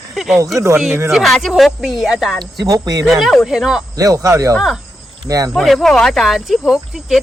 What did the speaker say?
โอ้คือโดนนี่พี่น้อง 15 16 ปีอาจารย์ 16 ปีแม่น คือเร็วเทเนาะ เร็วข้าวเดียว อ่ะ แม่น บ่ได้พ่ออาจารย์16 17